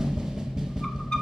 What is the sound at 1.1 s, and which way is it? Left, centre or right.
Sonar, centre.